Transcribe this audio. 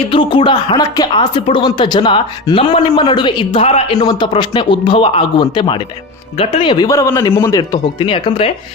ಇದ್ರೂ ಕೂಡ ಹಣಕ್ಕೆ ಆಸೆ ಪಡುವಂತ ಜನ ನಮ್ಮ ನಿಮ್ಮ ನಡುವೆ ಇದ್ದಾರಾ ಎನ್ನುವಂಥ ಪ್ರಶ್ನೆ ಉದ್ಭವ ಆಗುವಂತೆ ಮಾಡಿದೆ. ಘಟನೆಯ ವಿವರವನ್ನು ನಿಮ್ಮ ಮುಂದೆ ಇಡ್ತಾ ಹೋಗ್ತೀನಿ. ಯಾಕಂದ್ರೆ